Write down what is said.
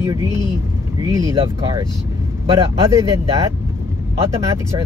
You really, really love cars. But other than that, automatics are